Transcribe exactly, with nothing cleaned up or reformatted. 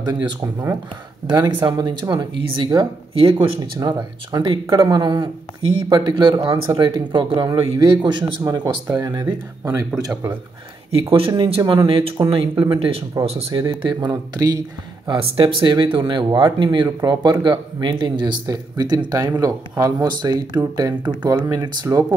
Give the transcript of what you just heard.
అర్థం చేసుకుంటున్నామో దానికి సంబంధించి మనం ఈజీగా ఏ క్వశ్చన్ ఇచ్చినా రాయొచ్చు. అంటే ఇక్కడ మనం ఈ particular answer writing ప్రోగ్రాంలో ఇవే క్వశ్చన్స్ మనకు వస్తాయి అనేది మనం ఎప్పుడు చెప్పలేదు. ఈ క్వశ్చన్ నుంచి మనం నేర్చుకున్న ఇంప్లిమెంటేషన్ ప్రాసెస్ ఏదైతే మనం త్రీ స్టెప్స్ ఏవైతే ఉన్నాయో వాటిని మీరు ప్రాపర్గా మెయింటైన్ చేస్తే విత్ ఇన్ టైంలో almost eight to ten to twelve minutes లోపు.